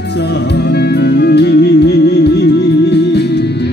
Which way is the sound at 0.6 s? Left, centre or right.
Left.